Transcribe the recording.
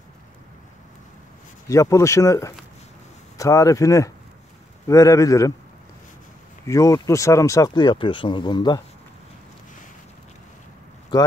Yapılışını, tarifini verebilirim. Yoğurtlu sarımsaklı yapıyorsunuz bunda.